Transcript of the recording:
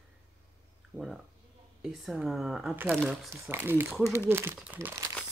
Voilà. Et c'est un planeur, c'est ça. Mais il est trop joli avec le petit crayon.